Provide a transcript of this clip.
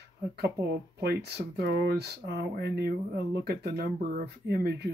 A couple of plates of those, and you look at the number of images.